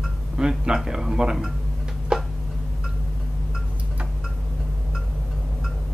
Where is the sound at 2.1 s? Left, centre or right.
Centre.